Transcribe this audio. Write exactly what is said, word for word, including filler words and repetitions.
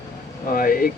एक.